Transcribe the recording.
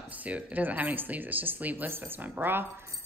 Suit. It doesn't have any sleeves, it's just sleeveless. That's my bra.